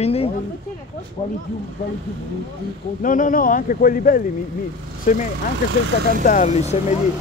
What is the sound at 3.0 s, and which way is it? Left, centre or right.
Speech, left.